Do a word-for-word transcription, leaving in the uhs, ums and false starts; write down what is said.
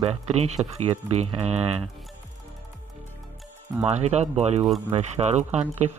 बेहतरीन शख्सियत भी हैं। माहिरा बॉलीवुड में शाहरुख खान के।